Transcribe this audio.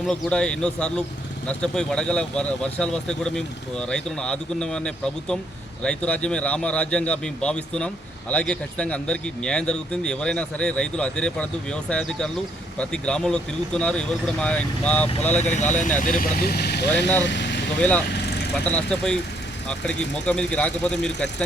కూడా ఎన్నోసార్లు నష్టపోయి వడగల వర్షాలు వస్తే కూడా మేము రైతులను ఆదుకున్నామనే ప్రభుత్వం రైతు రాజ్యమే రామరాజ్యంగా మేము భావిస్తున్నాం. అలాగే ఖచ్చితంగా అందరికీ న్యాయం జరుగుతుంది. ఎవరైనా సరే రైతులు అధైర్యపడద్దు. వ్యవసాయ అధికారులు ప్రతి గ్రామంలో తిరుగుతున్నారు. ఎవరు కూడా మా పొలాల కాడికి రాలేదని అధైర్యపడద్దు. ఎవరైనా ఒకవేళ ఈ పంట నష్టపోయి అక్కడికి మోక మీదకి రాకపోతే మీరు ఖచ్చితంగా.